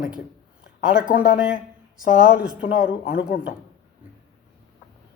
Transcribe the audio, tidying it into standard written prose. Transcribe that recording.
మనకి అడగకుండానే సలహాలు ఇస్తున్నారు అనుకుంటాం.